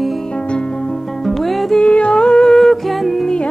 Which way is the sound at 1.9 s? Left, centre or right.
Left.